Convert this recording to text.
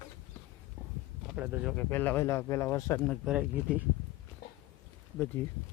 આપણે તો જો કે પહેલાં વહેલા પહેલાં વરસાદમાં જ ભરાઈ ગઈ હતી બધી.